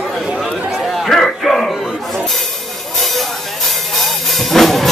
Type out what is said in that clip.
Here it goes!